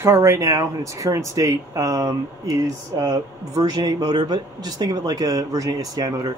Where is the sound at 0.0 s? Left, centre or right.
Right.